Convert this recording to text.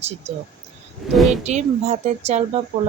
তো এটি ভাতের চাল বা পোলাও।